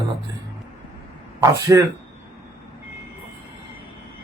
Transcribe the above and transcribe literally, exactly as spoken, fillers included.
জানাতে। পাশের।